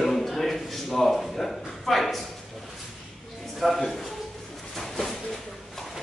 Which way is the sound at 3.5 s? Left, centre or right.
Centre.